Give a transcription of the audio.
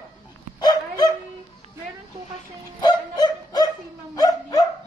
Ay, meron po kasing anak niyo po si Ma'am Marlene.